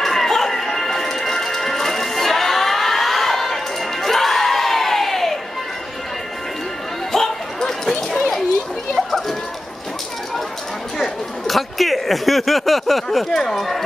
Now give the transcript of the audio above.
かっけえ。かっけえよ。